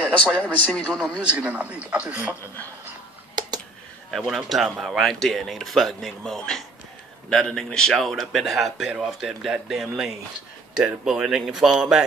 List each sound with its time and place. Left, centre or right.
0.4 s speech: centre
1.1 s a man's voice: centre
3.3 s a sound: right
4.1 s a man's voice: centre